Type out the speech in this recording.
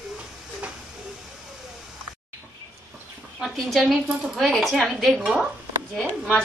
আমার 3-4 মিনিট মতো হয়ে গেছে। আমি দেখব যে মাছ।